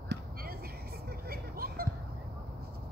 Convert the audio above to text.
It is.